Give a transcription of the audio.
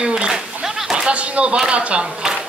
売り、私のバナちゃん。